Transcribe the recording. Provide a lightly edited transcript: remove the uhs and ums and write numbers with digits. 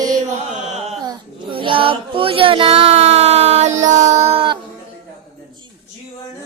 तुझ्या पूजनाला. जीवन.